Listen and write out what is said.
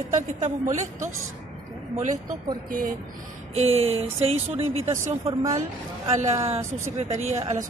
Que estamos molestos, molestos porque se hizo una invitación formal a la subsecretaría, a la